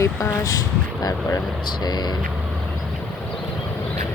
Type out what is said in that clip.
এই পাশ, তারপরে হচ্ছে।